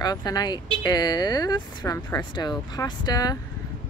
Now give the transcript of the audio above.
Of the night is from Presto Pasta.